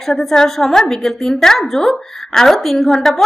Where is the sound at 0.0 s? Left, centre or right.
Centre.